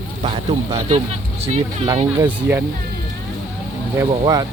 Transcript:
ป่าตุ้มป่าตุ้มชีวิตหลังเกษียณ แกบอกว่า